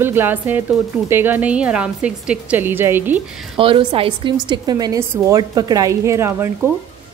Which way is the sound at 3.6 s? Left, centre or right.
Centre.